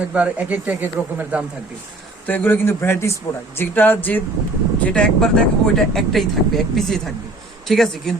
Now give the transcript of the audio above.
থাকবে, আর এক একটা এক এক রকমের দাম থাকবে। তো এগুলো কিন্তু ভ্যারাইটিস প্রোডাক্ট, যেটা একবার দেখাবো ওইটা একটাই থাকবে, এক পিসই থাকবে, ঠিক আছে। কিন্তু।